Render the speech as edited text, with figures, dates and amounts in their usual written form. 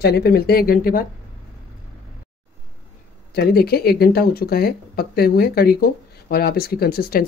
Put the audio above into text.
चलिए फिर मिलते हैं 1 घंटे बाद। चलिए देखिए 1 घंटा हो चुका है पकते हुए कढ़ी को, और आप इसकी कंसिस्टेंसी।